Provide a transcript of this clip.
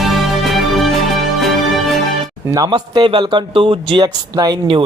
నమస్తే, welcome to GX9 news.